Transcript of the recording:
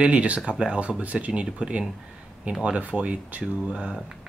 Really just a couple of alphabets that you need to put in in order for it to